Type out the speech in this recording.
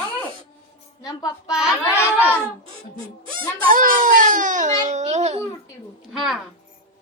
ನಮ್ಮ ಪಪ್ಪ ಇಬ್ರು ಹುಟ್ಟಿರು. ಹಾ.